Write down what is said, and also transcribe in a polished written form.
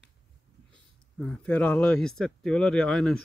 Ferahlığı hisset diyorlar ya, aynen.